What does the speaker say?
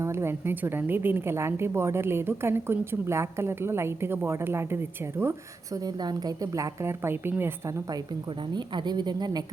వాళ్ళు వెంటనే చూడండి. దీనికి ఎలాంటి బార్డర్ లేదు, కానీ కొంచెం బ్లాక్ కలర్లో లైట్గా బార్డర్ లాంటిది ఇచ్చారు. సో నేను దానికైతే black colour piping వేస్తాను, పైపింగ్ కూడా. అదేవిధంగా నెక్.